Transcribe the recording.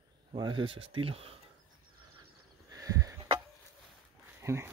Va a ser su estilo. Miren.